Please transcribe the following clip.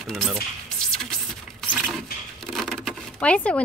In the middle. Why is it when